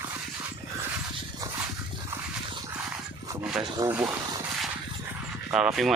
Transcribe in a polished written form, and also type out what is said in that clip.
Pumunta tayo sa kubo. Kakape muna.